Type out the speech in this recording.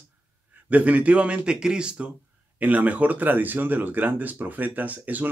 Definitivamente Cristo, en la mejor tradición de los grandes profetas, es un